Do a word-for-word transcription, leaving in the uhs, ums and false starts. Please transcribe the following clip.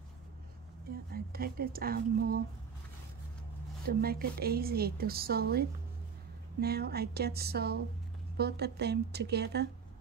Yeah, I take it out more to make it easy to sew it. Now I just sew both of them together.